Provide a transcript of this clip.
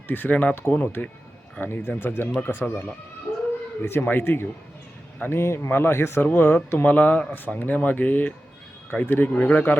तिसरे नाथ कोण होते आणि त्यांचा जन्म कसा झाला याची माहिती घेऊ. आणि मला हे सर्व तुम्हाला सांगण्यामागे काहीतरी एक वेगळं कारण.